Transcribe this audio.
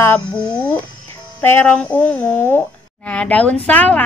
Labu, terong ungu, nah daun salam.